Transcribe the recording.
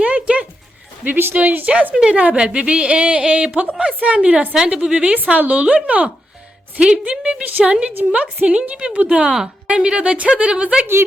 Gel gel. Bebişle oynayacağız mı beraber? Bebeği yapalım mı sen biraz? Sen de bu bebeği salla, olur mu? Sevdim bebişi anneciğim, bak senin gibi bu da. Mira da çadırımıza girdi.